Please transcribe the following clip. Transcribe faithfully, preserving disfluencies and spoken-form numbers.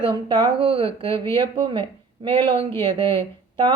டாகுவுக்கு வியப்பு மேலோங்கியது.